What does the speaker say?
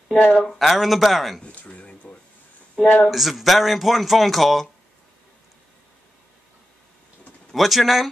No. Aaron LeBaron. It's really important. No. It's a very important phone call. What's your name?